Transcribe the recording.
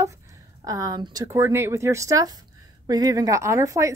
To coordinate with your stuff. We've even got Honor Flight.